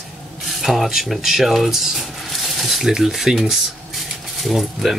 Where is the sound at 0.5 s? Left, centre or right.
Centre.